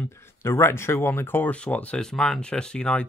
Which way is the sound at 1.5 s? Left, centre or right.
Left.